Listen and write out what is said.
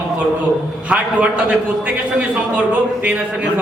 সম্পর্ক, heart two heart, তবে প্রত্যেকের সঙ্গে সম্পর্ক, এনার সঙ্গে।